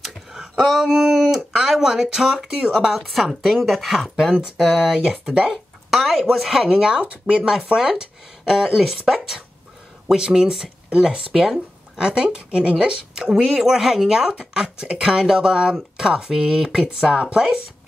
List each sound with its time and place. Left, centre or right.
0.3 s a sound: centre
1.3 s a woman's voice: centre
6.7 s speech: centre
8.7 s a woman's voice: centre
10.9 s speech: right
12.1 s a woman's voice: right